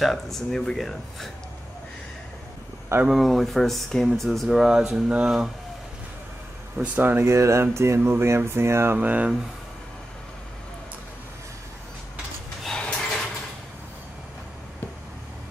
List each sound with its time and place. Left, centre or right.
0.0 s speech: centre
3.1 s speech: centre
7.0 s speech: right
7.2 s music: right
7.6 s speech: right
8.9 s speech: right
12.6 s a sound: centre